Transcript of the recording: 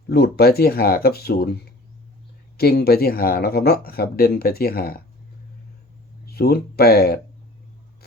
หลุดไปที่5กับ0เก่งไปที่5เนาะครับเนาะครับเด่นไปที่5 08